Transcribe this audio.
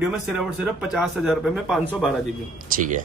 में सिर्फ और सिर्फ 50,000 रुपए में 512 जीबी। ठीक है।